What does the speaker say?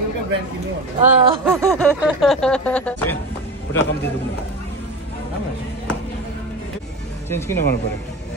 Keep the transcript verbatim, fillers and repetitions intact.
खुट्टा कम्ती दुख्ने। चेन्ज किन गर्नु पऱ्यो?